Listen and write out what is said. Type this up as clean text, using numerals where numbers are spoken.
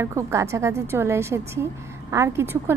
খুব কাছাকাছি চলে এসেছি, আর কিছুক্ষণ।